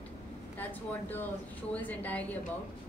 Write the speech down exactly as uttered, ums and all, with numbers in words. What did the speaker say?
That's what the show is entirely about.